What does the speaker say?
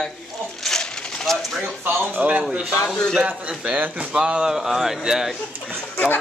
All right, bring up, follow him to the bathroom. Follow him to the bathroom. Bathroom follow. All right, Jack. Don't.